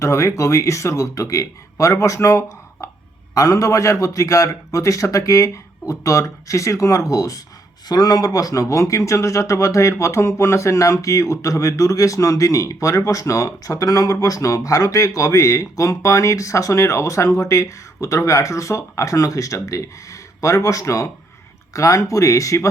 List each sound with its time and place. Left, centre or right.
0.0 s speech: left
3.3 s speech: left
7.9 s speech: left